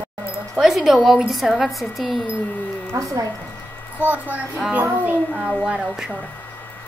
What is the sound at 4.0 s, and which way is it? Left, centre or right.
A woman's voice, right.